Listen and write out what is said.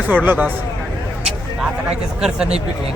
सोडलं तास. आता काय त्याचा खर्च नाही पिकले.